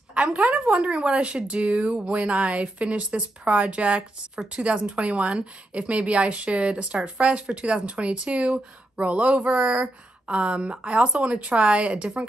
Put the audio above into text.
I'm kind of wondering what I should do when I finish this project for 2021. If maybe I should start fresh for 2022, roll over. I also want to try a different